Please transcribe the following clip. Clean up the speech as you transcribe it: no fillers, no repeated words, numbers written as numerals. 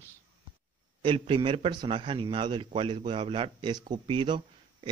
El primer personaje animado del cual les voy a hablar es Cupido.